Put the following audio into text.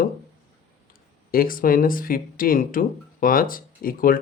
X minus 50 into 5 equal.